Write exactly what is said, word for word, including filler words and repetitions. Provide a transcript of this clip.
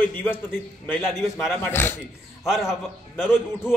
દિવસ નથી, મહિલા દિવસ મારા માટે નથી. હર દરરોજ ઉઠું.